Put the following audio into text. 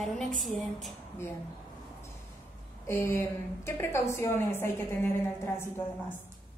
Un accidente. Bien. ¿Qué precauciones hay que tener en el tránsito además?